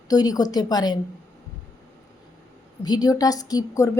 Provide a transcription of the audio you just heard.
তৈরি করতে পারেন। ভিডিওটা স্কিপ করবে।